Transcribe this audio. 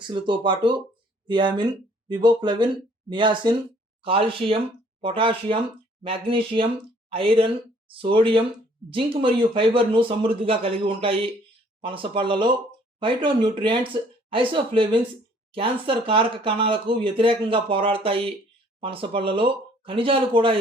లతో పాటు thiamine, riboflavin, niacin, calcium, potassium, magnesium, iron, sodium, zinc మరియు ఫైబర్ను సమృద్ధిగా కలిగి ఉంటాయి. పనసపళ్లలో ఫైటోన్యూట్రియంట్స్, ఐసోఫ్లేవిన్స్ క్యాన్సర్ కారక కణాలకు వ్యతిరేకంగా పోరాడతాయి. పనసపళ్లలో ఖనిజాలు కూడా.